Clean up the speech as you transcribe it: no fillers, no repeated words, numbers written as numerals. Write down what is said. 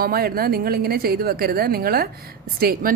Comma ഇടുന്നത്. നിങ്ങളിങ്ങനെ ചെയ്തു വെക്കരുത്. നിങ്ങൾ സ്റ്റേറ്റ്മെന്റ്.